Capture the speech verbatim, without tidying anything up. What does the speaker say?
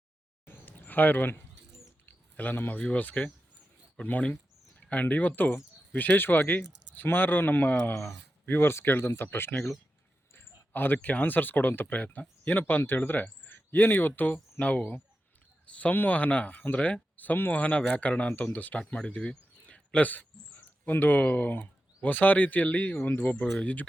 Hi everyone, ಎಲ್ಲ ನಮ್ಮ ವ್ಯೂವರ್ಸ್ಗೆ good morning. And ಇವತ್ತು ವಿಶೇಷವಾಗಿ ಸುಮಾರು ನಮ್ಮ ವ್ಯೂವರ್ಸ್ ಕೇಳಿದಂಥ ಪ್ರಶ್ನೆಗಳು, ಅದಕ್ಕೆ ಆನ್ಸರ್ಸ್ ಕೊಡುವಂಥ ಪ್ರಯತ್ನ. ಏನಪ್ಪ ಅಂತ ಹೇಳಿದ್ರೆ, ಏನು ಇವತ್ತು ನಾವು ಸಂವಹನ ಅಂದರೆ ಸಂವಹನ ವ್ಯಾಕರಣ ಅಂತ ಒಂದು ಸ್ಟಾರ್ಟ್ ಮಾಡಿದ್ದೀವಿ. ಪ್ಲಸ್ ಒಂದು ಹೊಸ ರೀತಿಯಲ್ಲಿ ಒಂದು ಒಬ್ಬ ಎಜುಕೇ.